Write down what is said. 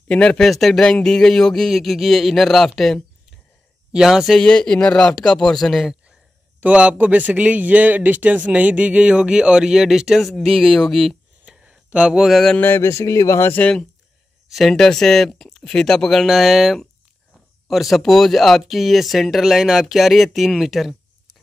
Inner face तक drawing दी गई होगी क्योंकि ये इनर राफ्ट है, यहाँ से ये इनर राफ्ट का पोर्शन है। तो आपको बेसिकली ये डिस्टेंस नहीं दी गई होगी और ये डिस्टेंस दी गई होगी। तो आपको क्या करना है, बेसिकली वहाँ से सेंटर से फीता पकड़ना है और सपोज आपकी ये सेंटर लाइन आपकी आ रही है 3 मीटर।